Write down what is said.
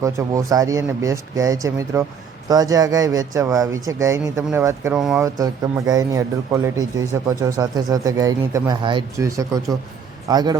છો, બહુ સારી અને બેસ્ટ ગાય છે મિત્રો. તો આજે આ ગાય વેચવા આવી છે. ગાયની તમને વાત કરવામાં આવે તો તમે ગાયની અડર ક્વોલિટી જોઈ શકો છો, સાથે સાથે ગાયની તમે હાઇટ જોઈ શકો છો. આગળ.